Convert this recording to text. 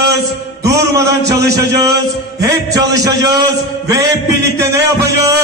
Durmadan çalışacağız, hep çalışacağız ve hep birlikte ne yapacağız?